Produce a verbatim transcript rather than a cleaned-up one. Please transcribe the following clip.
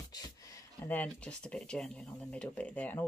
And then just a bit of journaling on the middle bit there. And